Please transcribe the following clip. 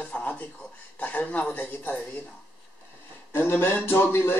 Fanático. Trajeron una botellita de vino. And the man told me later.